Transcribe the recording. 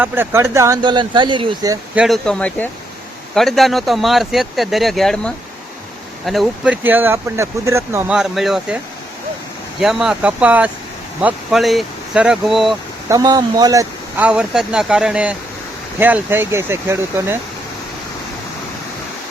આપણે કડદા આંદોલન ચાલી રહ્યું છે ખેડૂતો માટે. કડદાનો તો માર છે જ તે દરેક હેડમાં, અને ઉપરથી હવે આપણને કુદરતનો માર મળ્યો છે, જેમાં કપાસ, મગફળી, સરગવો તમામ મોલત આ વરસાદના કારણે ફેલ થઈ ગઈ છે ખેડૂતોને.